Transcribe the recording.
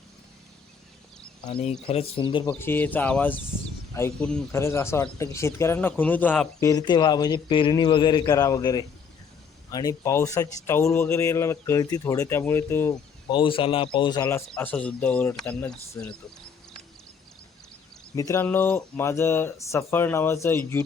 आणि खरंच सुंदर पक्षीचा आवाज ऐकून खरंच असं वाटतं की शेतकऱ्यांना खुणवतो हा, पेरते व्हा, म्हणजे पेरणी वगैरे करा वगैरे. आणि पावसाची चाहूल वगैरे याला कळते थोडं, त्यामुळे तो पाऊस आला पाऊस आला असं सुद्धा ओरडताना दिसून येतो. मित्रांनो, माझं सफर नावाचं.